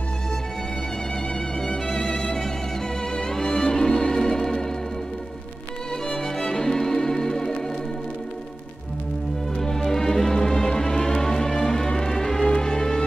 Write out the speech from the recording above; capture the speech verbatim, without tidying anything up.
(no speech)